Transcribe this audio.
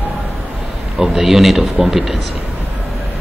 Of the unit of competency.